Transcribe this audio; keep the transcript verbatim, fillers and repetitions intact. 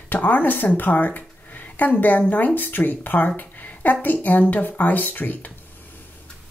To Arneson Park, and then ninth Street Park at the end of I Street.